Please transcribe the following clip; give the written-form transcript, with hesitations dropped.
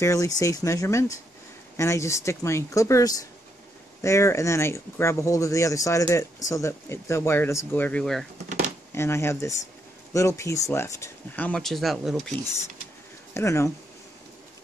Fairly safe measurement. And I just stick my clippers there, and then I grab a hold of the other side of it so that the wire doesn't go everywhere. And I have this little piece left. How much is that little piece? I don't know.